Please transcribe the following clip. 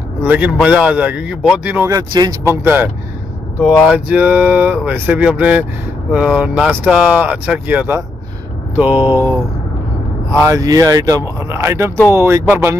लेकिन मज़ा आ जाएगा क्योंकि बहुत दिन हो गया, चेंज मांगता है। तो आज वैसे भी हमने नाश्ता अच्छा किया था, तो आज ये आइटम तो एक बार बन।